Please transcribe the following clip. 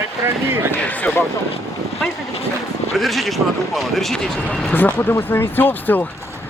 Придержите, чтобы она не упала. Держите. Знаходимося на місці обстрілу.